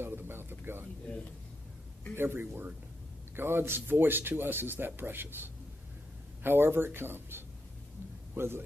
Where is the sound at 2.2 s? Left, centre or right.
Right.